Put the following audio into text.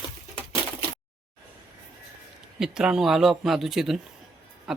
मित्रांनो, आलो आपण आदूच्या इथून.